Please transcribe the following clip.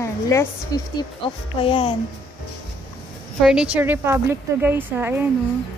Less 50 off pa yan. Furniture Republic to guys ha. Ayan oh.